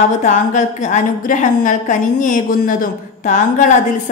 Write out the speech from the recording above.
താങ്കൾക്ക് അനുഗ്രഹങ്ങൾ കനിഞ്ഞേകുന്നതും താങ്കളതിൽ.